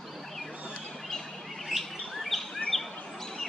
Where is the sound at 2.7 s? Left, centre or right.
Centre.